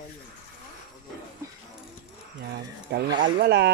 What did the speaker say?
Yan. Kalma-kalma lang.